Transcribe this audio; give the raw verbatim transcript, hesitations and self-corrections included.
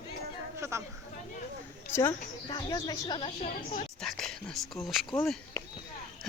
Що там? Все? Да, я знайшла нашу. Так, у нас коло школи.